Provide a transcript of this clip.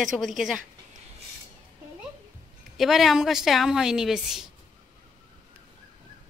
আছে ওদিকে যা। এবারে আম গাছটায় আম হয়নি বেশি।